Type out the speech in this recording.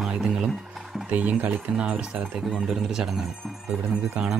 ആയുധങ്ങളും തെയ്യം കളിക്കുന്ന ആ ഒരു സ്ഥലത്തേക്ക് കൊണ്ടുവരുന്നൊരു ചടങ്ങാണ്. അപ്പോൾ ഇവിടെ നമുക്ക് കാണാൻ